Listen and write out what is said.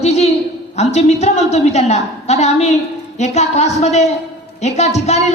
जी आमचे मित्र म्हणतो मी त्यांना, कारण आम्ही एका क्लासमध्ये एका ठिकाणी.